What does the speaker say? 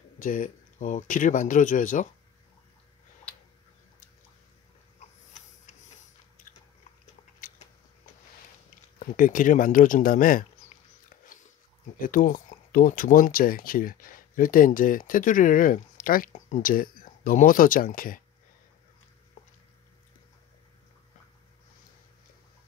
이제 길을 만들어 줘야죠. 이렇게 길을 만들어 준 다음에 이렇게 또 두 번째 길, 이럴 때 이제 테두리를 이제 넘어서지 않게.